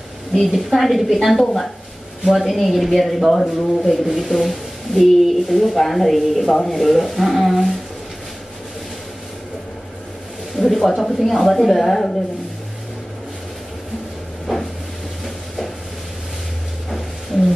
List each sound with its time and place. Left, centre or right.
0.3 s speech: centre
1.3 s speech: centre
2.2 s speech: centre
6.5 s speech: centre
6.8 s speech: centre
10.5 s speech: centre
14.5 s cupboard open or close: centre
15.2 s a sound: centre